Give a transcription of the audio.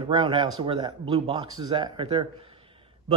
The roundhouse where that blue box is at right there.